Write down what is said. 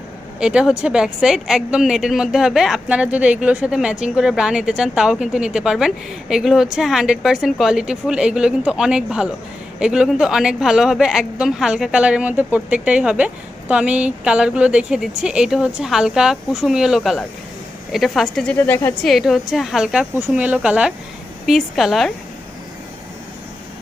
এটা হচ্ছে back side, একদম নেটের মধ্যে হবে। আপনারা যদি এগুলোর সাথে ম্যাচিং করে ব্রা নিতে চান তাও কিন্তু নিতে পারবেন। এগুলো হচ্ছে 100% কোয়ালিটিফুল, এগুলো কিন্তু অনেক ভালো, এগুলো কিন্তু অনেক ভালো হবে। একদম হালকা কালারের মধ্যে প্রত্যেকটাই হবে। তো আমি কালারগুলো দেখিয়ে দিচ্ছি। এইটা হচ্ছে হালকা কুসুম ইয়েলো কালার। এটা ফার্স্টে যেটা দেখাচ্ছি এটা হচ্ছে হালকা কুসুম yellow colour, peach colour.